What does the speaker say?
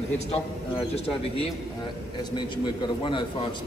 The headstock just over here, as mentioned, we've got a 105